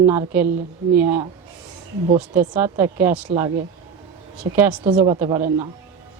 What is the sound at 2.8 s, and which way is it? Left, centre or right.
Speech, centre.